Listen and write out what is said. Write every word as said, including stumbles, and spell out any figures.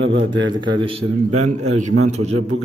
Merhaba değerli kardeşlerim, ben Ercüment Hoca. Bugün